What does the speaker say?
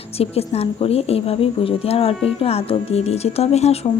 শিবকে স্নান করিয়ে এইভাবেই পুজো দিই। আর অল্প একটু আতপ দিয়ে দিয়েছি। তবে হ্যাঁ,